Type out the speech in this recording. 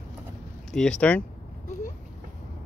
Iya's turn? Mm-hmm.